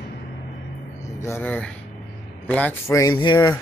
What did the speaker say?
We got our black frame here.